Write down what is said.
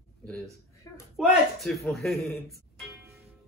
It is. What? 2 points.